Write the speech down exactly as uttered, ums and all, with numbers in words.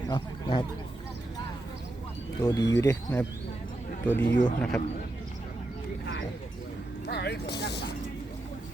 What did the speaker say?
เอานะครับ ตัวดีอยู่เด้นะครับ ตัวดีอยู่นะครับ